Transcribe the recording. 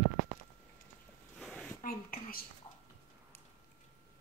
I'm gonna.